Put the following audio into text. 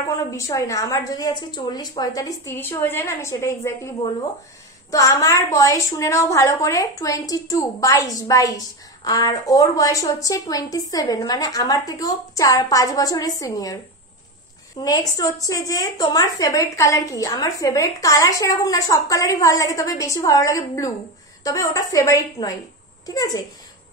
কোনো বিষয় না। আমার যদি আজকে 40, 45, 30ও হয়ে যায় না, আমি সেটা এক্স্যাক্টলি বলবো। তো আমার বয়স শুনে নাও ভালো করে, 22, 22, 22। আর ওর বয়স হচ্ছে 27, মানে আমার থেকেও 4-5 বছরের সিনিয়র। নেক্সট হচ্ছে যে তোমার ফেভারিট কালার কি? আমার ফেভারিট কালার সেরকম না, সব কালারই ভালো লাগে, তবে বেশি ভালো লাগে ব্লু, তবে ওটা ফেভারিট নয়, ঠিক আছে?